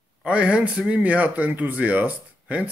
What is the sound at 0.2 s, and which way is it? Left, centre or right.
Speech, right.